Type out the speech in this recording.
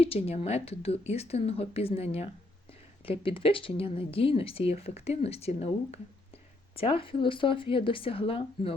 Дослідження методу істинного пізнання для підвищення надійності і ефективності науки. Ця філософія досягла.